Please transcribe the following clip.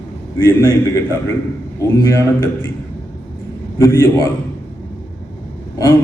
இது என்ன என்று கேட்டார்கள். உண்மையான கத்தி, பெரிய வாள்.